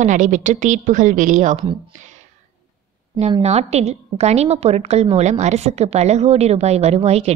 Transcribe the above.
நடைபெற்று தீர்ப்புகள் வெளியாகும். நம் நாட்டில் கனிம பொருட்கள் மூலம் அரசுக்கு பல கோடி ரூபாய் வருவாய்.